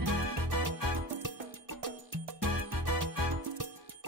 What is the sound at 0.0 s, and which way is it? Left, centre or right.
Music, right.